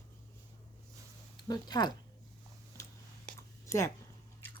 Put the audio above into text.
รสชาติแซ่บ